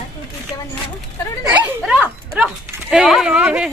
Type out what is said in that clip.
ର ର।